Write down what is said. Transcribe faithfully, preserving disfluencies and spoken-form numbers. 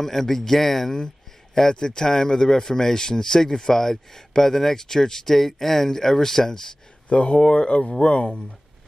And began at the time of the Reformation, signified by the next church state and ever since, the whore of Rome.